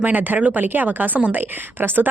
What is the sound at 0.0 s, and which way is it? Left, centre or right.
A woman's voice, right.